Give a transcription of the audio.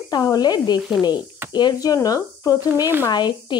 তাহলে দেখে নেই। এর জন্য প্রথমে মা একটি